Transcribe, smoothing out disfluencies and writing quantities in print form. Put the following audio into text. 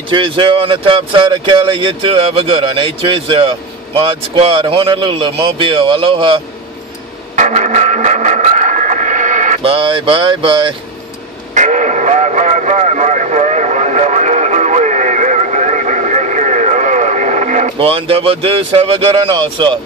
830 on the top side of Cali, you too have a good one. 830. Mod Squad, Honolulu, Mobile, aloha. Bye, bye, bye. Bye, bye, bye, Mod Squad. One double deuce wave. Have a good evening. Take care. Aloha. One double deuce, have a good one also.